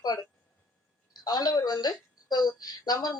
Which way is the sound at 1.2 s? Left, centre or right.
Left.